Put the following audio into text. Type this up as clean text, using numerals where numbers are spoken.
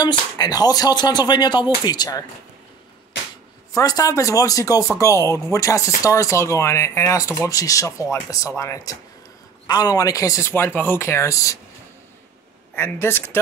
And Hotel Transylvania double feature. First up is Wubbzy Go for Gold, which has the stars logo on it and has the Wubbzy Shuffle episode on it. I don't know why the case is white, but who cares? And this